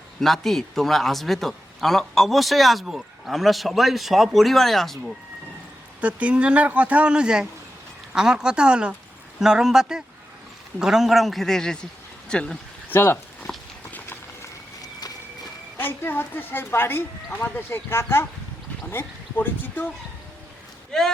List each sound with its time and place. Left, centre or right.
0.2 s a man's voice: centre
6.0 s a man's voice: centre
12.9 s speech: left
13.5 s horse: centre
14.4 s run: left
15.8 s speech: left
20.9 s a man's voice: centre